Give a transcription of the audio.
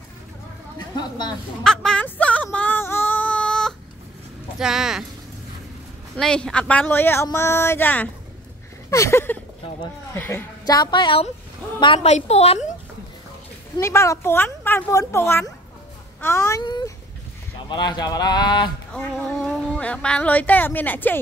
អត់បាន អត់បានសោះហ្មងអូចានេះអត់បានលុយទេអ៊ំអើយចា ចប់ហើយ ចាប់ហើយអ៊ំបាន3000នេះបាន1000បាន4000អញ ចាប់ហើយចាប់ហើយ អូយអត់បានលុយទេអត់មានអ្នកជិះ។